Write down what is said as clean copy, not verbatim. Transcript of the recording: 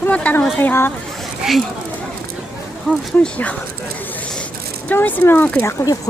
한번 따라오세요. 손 시려. 좀 있으면 그 약국에.